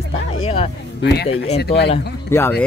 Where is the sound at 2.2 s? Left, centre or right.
Centre.